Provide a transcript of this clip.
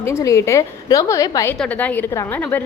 அப்படின்னு சொல்லிட்டு ரொம்பவே பயத்தோட தான் இருக்கிறாங்க. நம்ம.